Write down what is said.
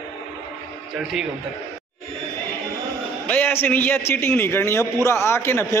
चल ठीक है उधर। भाई ऐसे नहीं, ये चीटिंग नहीं करनी है, पूरा आके ना फिर।